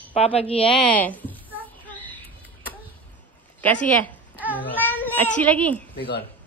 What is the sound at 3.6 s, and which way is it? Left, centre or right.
Speech, centre.